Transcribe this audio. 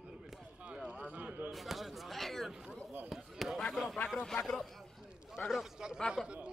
Back it up, back it up, back it up. Back it up, back up.